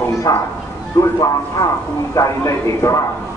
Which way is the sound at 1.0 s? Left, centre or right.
Left.